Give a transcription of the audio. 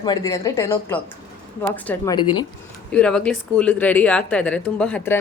ಮಾಡಿದ್ದೀನಿ ಅಂದರೆ 10 o'clock walk start ಮಾಡಿದ್ದೀನಿ. ಇವ್ರು ಅವಾಗಲೇ ಸ್ಕೂಲಿಗೆ ರೆಡಿ ಆಗ್ತಾ ಇದ್ದಾರೆ. ತುಂಬ ಹತ್ರ.